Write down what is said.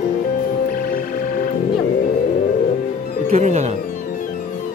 いけるんじゃない？